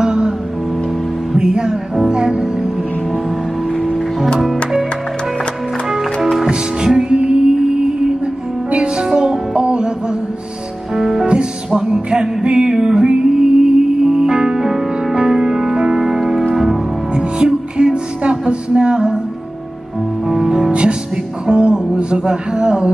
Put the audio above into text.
We are a family. This dream is for all of us. This one can be real. And you can't stop us now, just because of how.